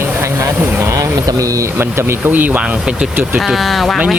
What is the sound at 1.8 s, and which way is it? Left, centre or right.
Speech, right.